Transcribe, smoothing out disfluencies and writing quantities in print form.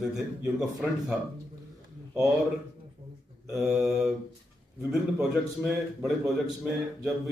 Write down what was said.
थे, ये उनका फ्रंट था। और विभिन्न प्रोजेक्ट्स में, बड़े प्रोजेक्ट्स में जब।